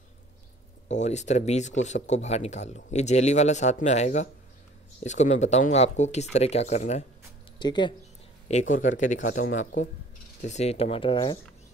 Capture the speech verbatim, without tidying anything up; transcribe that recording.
और इस तरह बीज को सबको बाहर निकाल लो। ये जेली वाला साथ में आएगा, इसको मैं बताऊंगा आपको किस तरह क्या करना है, ठीक है। एक और करके दिखाता हूँ मैं आपको। जैसे टमाटर आया।